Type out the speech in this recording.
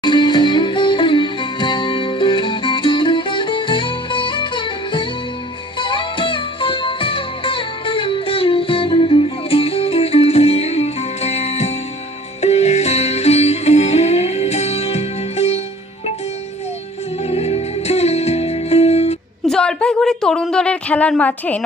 জলপাইগুড়ি তরুণ দলের খেলার মাঠে।